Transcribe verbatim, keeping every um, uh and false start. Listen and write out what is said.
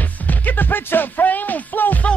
Get the picture frame, flow so.